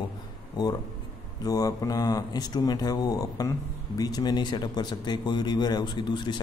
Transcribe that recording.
और जो अपना इंस्ट्रूमेंट है वो अपन बीच में नहीं सेटअप कर सकते, कोई रिवर है उसकी दूसरी।